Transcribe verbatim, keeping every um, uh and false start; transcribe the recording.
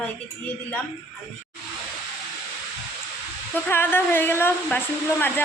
ভাইকে দিয়ে দিলাম। তো খাওয়া দাওয়া হয়ে গেল, বাসনগুলো মাজা।